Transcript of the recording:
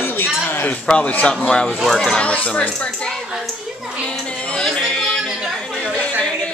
It was probably something where I was working, I'm assuming. First birthday.